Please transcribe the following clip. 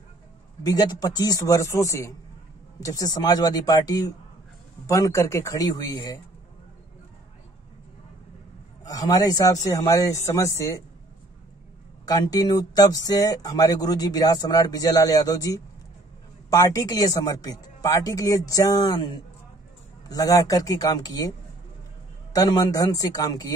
विगत 25 वर्षों से जब से समाजवादी पार्टी बन करके खड़ी हुई है, हमारे हिसाब से, हमारे समझ से कंटिन्यू तब से हमारे गुरुजी बिरहा सम्राट विजयलाल यादव जी पार्टी के लिए समर्पित, पार्टी के लिए जान लगा करके काम किए, तन मन धन से काम किए।